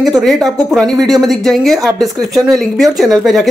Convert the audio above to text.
तो रेट आपको पुरानी वीडियो में दिख जाएंगे, आप डिस्क्रिप्शन में लिंक भी और चैनल पे जाके।